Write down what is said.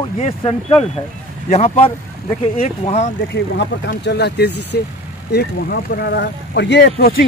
ये सेंट्रल है, यहाँ पर देखिए एक वहाँ देखिए वहाँ पर काम चल रहा है तेज़ी से, एक वहाँ पर आ रहा है और ये अप्रोचिंग।